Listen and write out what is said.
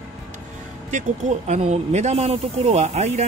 で、ここ、目玉のところはアイラ